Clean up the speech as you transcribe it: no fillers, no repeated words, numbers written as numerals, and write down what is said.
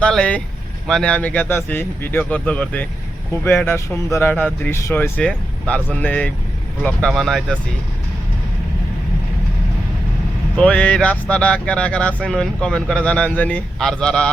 তাহলে মানে আমি গেতাছি ভিডিও করতে করতে খুবই একটা সুন্দর একটা দৃশ্য হয়েছে, তার জন্য এই ব্লগটা বানাইতেছি। তো এই রাস্তাটা কারা কারা চেনেন কমেন্ট করে জানান জানি। আর যারা